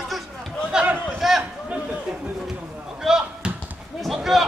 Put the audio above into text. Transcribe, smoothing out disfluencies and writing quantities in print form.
Encore. Encore.